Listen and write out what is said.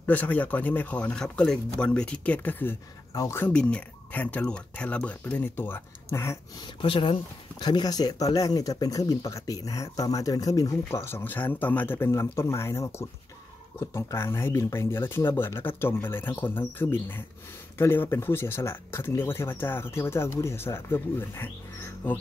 ด้วยทรัพยากรที่ไม่พอนะครับ ก็เลย one way ticket ก็คือเอาเครื่องบินเนี่ยแทนจรวดแทนระเบิดไปด้วยในตัวนะฮะ เพราะฉะนั้นคามิคาเซตอนแรกเนี่ยจะเป็นเครื่องบินปกตินะฮะ ต่อมาจะเป็นเครื่องบินหุ้มเกราะ2ชั้น ต่อมาจะเป็นลำต้นไม้นะมาขุดตรงกลางนะให้บินไปอย่างเดียวแล้วทิ้งระเบิดแล้วก็จมไปเลยทั้งคนทั้งเครื่องบินนะฮะ ก็เรียกว่าเป็นผู้เสียสละเขาถึงเรียกว่าเทพเจ้าเขาเทพเจ้าคือผู้ที่เสียสละเพื่อผู้อื่นนะฮะโอ